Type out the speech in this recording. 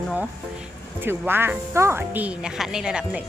เนาะ ถือว่าก็ดีนะคะในระดับหนึ่ง